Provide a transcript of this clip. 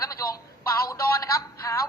ท่านผู้ชมบ่าวอุดรนะครับหา